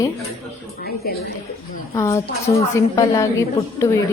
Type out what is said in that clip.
ಸಿಂಪಲ್ಲಾಗಿ ಪುಟ್ಟ ವಿಡಿಯೋ.